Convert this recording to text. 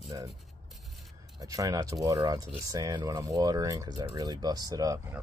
And then I try not to water onto the sand when I'm watering because that really busts it up and it